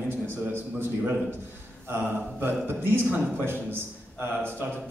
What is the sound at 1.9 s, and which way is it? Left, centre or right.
Speech, right.